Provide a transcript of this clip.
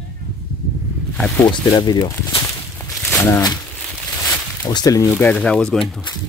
I posted a video and I was telling you guys that I was going to